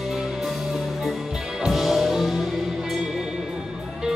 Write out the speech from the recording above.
(no speech)